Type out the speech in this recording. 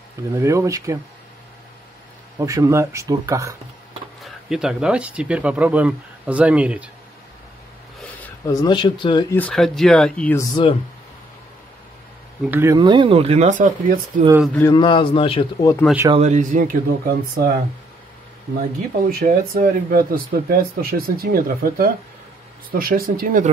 Или на веревочке. В общем, на шнурках. Итак, давайте теперь попробуем замерить. Значит, исходя из длины, ну, длина, соответственно, длина, значит, от начала резинки до конца ноги получается, ребята, 105-106 сантиметров. Это 106 сантиметров.